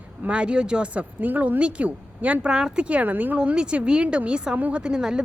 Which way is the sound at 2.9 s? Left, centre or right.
Right.